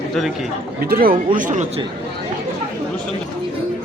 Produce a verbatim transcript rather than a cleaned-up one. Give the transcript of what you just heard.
ভিতরে কি? ভিতরে অনুষ্ঠান হচ্ছে। অনুষ্ঠান।